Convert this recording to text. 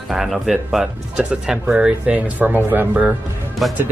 Fan of it, but it's just a temporary thing. It's for Movember. But today